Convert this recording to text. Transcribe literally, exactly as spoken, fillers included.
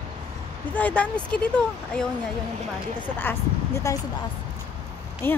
Dito tayo daan, Whiskey, dito. Ayaw niya, ayaw niya dumaan. Dito sa taas. Dito tayo sa taas. Ayan.